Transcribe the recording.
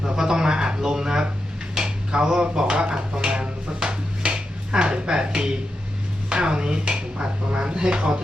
เราก็ต้องมาอัดลมนะครับ เขาก็บอกว่าอัดประมาณสัก5 ถึง 8 ที อ้าวนี้ผมอัดประมาณให้พอ